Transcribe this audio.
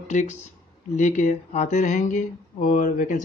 Tricks लेके आते रहेंगे और वैकेंसी।